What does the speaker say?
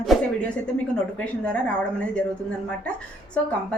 చేసే వీడియోస్ అయితే మీకు నోటిఫికేషన్ ద్వారా రావడం అనేది జరుగుతుందన్నమాట. సో.